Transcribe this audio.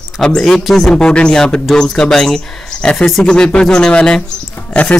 अब एक चीज़ इंपॉर्टेंट यहाँ पर, जॉब्स कब आएंगी? FSC के पेपर्स होने वाले हैं।